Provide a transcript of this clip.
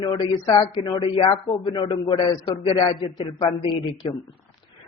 ഇസാക്കിനോടും യാക്കോബിനോടും കൂടെ സ്വർഗരാജ്യത്തിൽ പന്തിയിരിക്കും.